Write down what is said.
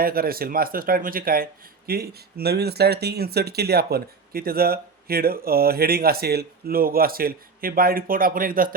करायचं असेल, master slide म्हणजे काय की नवीन स्लाईड ती इन्सर्ट केली आपण की त्याचं हेडिंग असेल, लोगो असेल, हे बाय डिफॉल्ट आपण एकदाच.